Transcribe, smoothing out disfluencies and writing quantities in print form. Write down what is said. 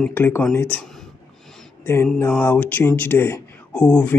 Click on it. Then now I will change the whole video.